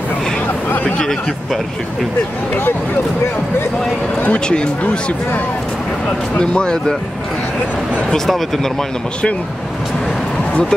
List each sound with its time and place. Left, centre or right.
0.8 s speech: centre
4.2 s speech: left
6.4 s speech: centre